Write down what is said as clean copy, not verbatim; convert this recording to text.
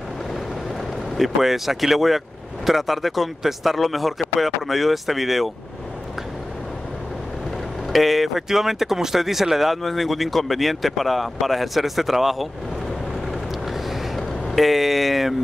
Y pues aquí le voy a tratar de contestar lo mejor que pueda por medio de este video. Efectivamente, como usted dice, la edad no es ningún inconveniente para ejercer este trabajo.